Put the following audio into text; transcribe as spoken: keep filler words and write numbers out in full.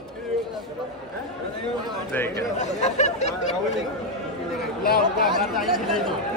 देखिए।